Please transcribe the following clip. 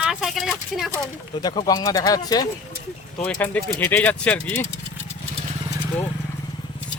আর সাইকেলে যাচ্ছি না এখন। তো দেখো গঙ্গা দেখা যাচ্ছে। তো এখান থেকে একটু হেঁটেই যাচ্ছে আর কি। তো।